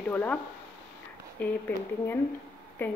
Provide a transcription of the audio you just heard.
Dola, A painting N.